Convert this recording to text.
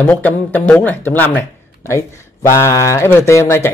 21.4 này, .5 này. Đấy. Và FPT hôm nay chạy.